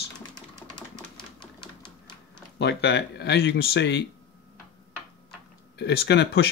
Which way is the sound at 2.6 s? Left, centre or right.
Left.